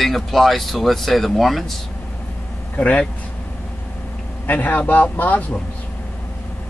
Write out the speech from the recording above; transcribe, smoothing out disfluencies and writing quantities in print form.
Thing applies to, let's say, the Mormons? Correct. And how about Muslims?